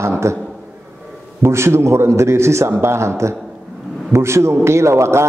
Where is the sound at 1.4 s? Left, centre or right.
Right.